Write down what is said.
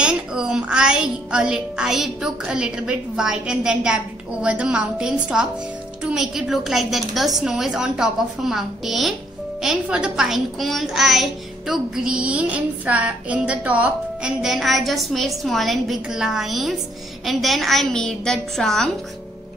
Then I took a little bit white and then dabbed it over the mountain's top to make it look like that the snow is on top of a mountain. And for the pine cones, I took green in front in the top, and then I just made small and big lines, and then I made the trunk.